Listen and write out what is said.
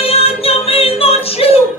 Днем и ночью.